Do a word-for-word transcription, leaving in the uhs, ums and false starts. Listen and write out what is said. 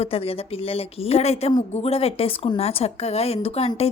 కదా పిల్లలకి. ఇక్కడైతే ముగ్గు కూడా పెట్టేసుకున్నా చక్కగా, ఎందుకంటే.